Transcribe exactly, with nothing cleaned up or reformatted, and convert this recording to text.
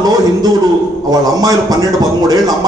హిందువులు వాళ్ళ అమ్మాయిలు పన్నెండు పదమూడేళ్ళ అమ్మాయి.